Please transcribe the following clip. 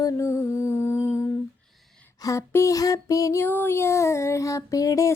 Happy happy new year, happy day.